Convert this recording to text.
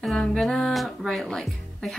And I'm gonna write like